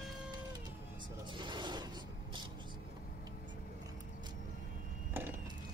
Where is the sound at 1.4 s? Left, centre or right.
Centre.